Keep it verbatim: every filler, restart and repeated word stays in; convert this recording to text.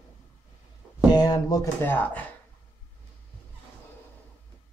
And look at that.